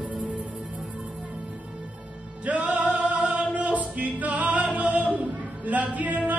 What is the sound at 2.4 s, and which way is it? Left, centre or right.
Music, right.